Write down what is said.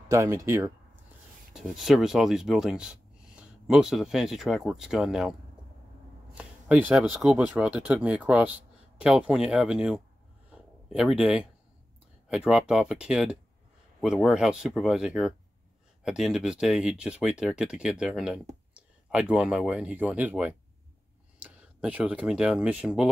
Diamond here to service all these buildings. Most of the fancy trackwork's gone now. I used to have a school bus route that took me across California Avenue every day. I dropped off a kid with a warehouse supervisor here. At the end of his day, he'd just wait there, get the kid there, and then I'd go on my way and he'd go on his way. That shows it coming down Mission Boulevard.